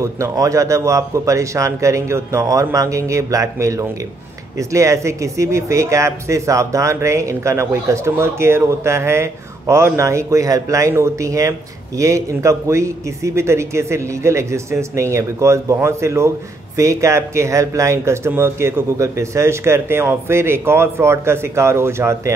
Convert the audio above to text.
उतना और ज़्यादा वो आपको परेशान करेंगे, उतना और मांगेंगे, ब्लैकमेल होंगे। इसलिए ऐसे किसी भी फेक ऐप से सावधान रहें। इनका ना कोई कस्टमर केयर होता है और ना ही कोई हेल्पलाइन होती है। ये इनका कोई किसी भी तरीके से लीगल एग्जिस्टेंस नहीं है, because बहुत से लोग फेक ऐप के helpline customer care को गूगल पे सर्च करते हैं और फिर एक और फ्रॉड का शिकार हो जाते हैं।